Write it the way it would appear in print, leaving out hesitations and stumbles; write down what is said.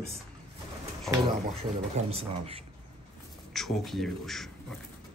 Şöyle abi bak, şöyle bakar mısın abi? Çok iyi bir kuş. Bak.